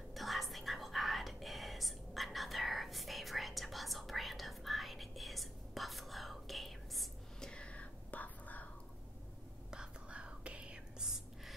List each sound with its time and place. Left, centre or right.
0.1 s whispering: centre
7.3 s whispering: centre
9.7 s whispering: centre